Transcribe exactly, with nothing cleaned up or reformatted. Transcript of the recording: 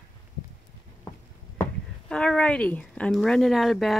Alrighty, I'm running out of battery.